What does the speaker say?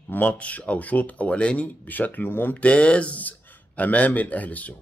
ماتش أو شوط اولاني بشكل ممتاز امام الأهلي السعودي.